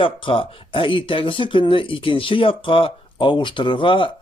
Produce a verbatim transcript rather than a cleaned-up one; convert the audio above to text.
Якка, ә иртәгесе көнне икенче якка авыштырырга.